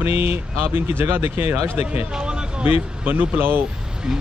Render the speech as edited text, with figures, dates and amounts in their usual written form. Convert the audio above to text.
आप इनकी जगह देखें, रश देखें, बीफ बन्नू पुलाव।